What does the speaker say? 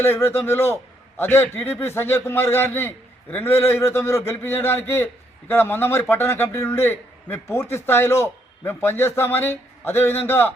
2029లో అదే టీడీపీ సంజయ్ కుమార్ గారిని 2029లో గెలిపించడానికి ఇక్కడ మందమర్రి పట్టణ కమిటీ నుండి మేము పూర్తి స్థాయిలో మేము పనిచేస్తామని, అదేవిధంగా.